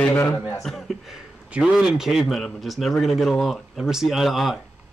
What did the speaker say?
Caveman I'm asking. Julian and Caveman are just never gonna get along. Never see eye to eye.